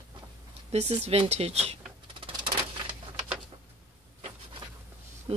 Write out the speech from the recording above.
This is vintage.